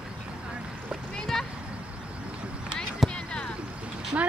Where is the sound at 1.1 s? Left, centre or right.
Centre.